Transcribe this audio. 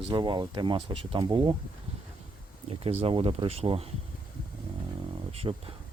Зливали те масло, що там було, яке з заводу прийшло, щоб